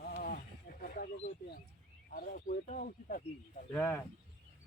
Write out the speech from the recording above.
এক সপ্তাহ আগে কইতে আর কইটা উচিত আছে। হ্যাঁ।